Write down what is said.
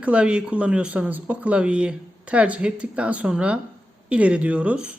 Klavyeyi kullanıyorsanız o klavyeyi tercih ettikten sonra ileri diyoruz.